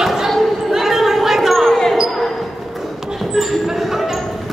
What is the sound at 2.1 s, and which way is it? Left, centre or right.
Basketball bounce, centre.